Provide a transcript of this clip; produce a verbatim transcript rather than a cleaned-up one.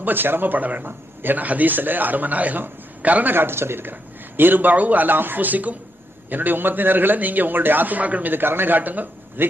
சிரமப்பட வேணாம். ஏன்னா ஹதீஸ்ல அருமநாயகம் கருணை காட்ட சொல்லியிருக்கிறாங்க. இருபவு அல அம்புசிக்கும், என்னுடைய உம்மத்தினர்களை நீங்க உங்களுடைய ஆத்துமாக்கள் மீது கருணை காட்டுங்க.